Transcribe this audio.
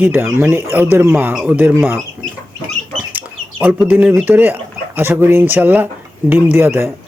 মানে ওদের মা অল্প দিনের ভিতরে আশা করি ইনশাল্লাহ ডিম দেওয়া দেয়।